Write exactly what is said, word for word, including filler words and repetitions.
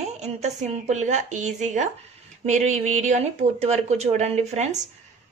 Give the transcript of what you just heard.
ఇంత సింపుల్గా ఈజీగా మీరు ఈ వీడియోని పూర్తి వరకు చూడండి ఫ్రెండ్స్.